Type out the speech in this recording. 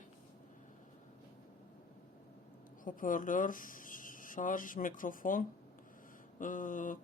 Hoparlör, şarj, mikrofon.